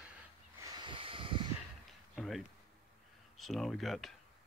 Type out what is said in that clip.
All right, so now we got